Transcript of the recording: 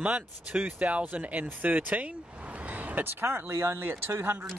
Month 2013. It's currently only at 200.